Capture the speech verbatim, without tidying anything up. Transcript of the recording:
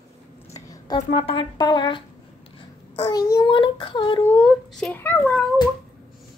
That's my dog Bella. Oh, you wanna cuddle? Say hello.